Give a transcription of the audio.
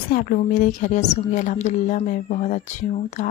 आप लोग? मेरे खैरियत से होंगे। अल्हम्दुलिल्लाह मैं बहुत अच्छी हूँ। तो।